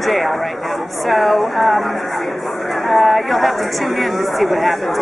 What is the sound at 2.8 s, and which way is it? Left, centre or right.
A woman's voice, centre.